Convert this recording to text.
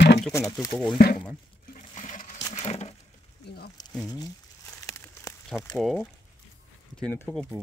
왼쪽 건 놔둘 거고 오른쪽 것만. 이거. 잡고 밑에 있는 표고.